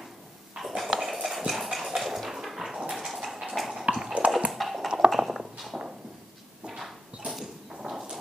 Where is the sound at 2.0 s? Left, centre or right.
Centre.